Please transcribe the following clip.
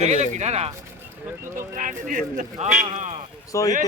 So ఈ.